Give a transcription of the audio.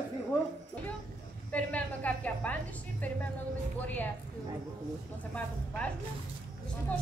Περιμένουμε κάποια απάντηση, περιμένουμε να δούμε την πορεία των θεμάτων που βάζουμε. Δυστυχώς.